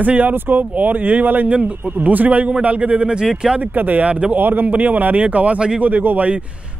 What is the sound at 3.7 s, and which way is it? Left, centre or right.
Speech, right.